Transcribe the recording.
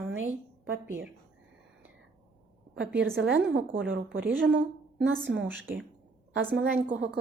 Основний папір. Папір зеленого кольору поріжемо на смужки, а з маленького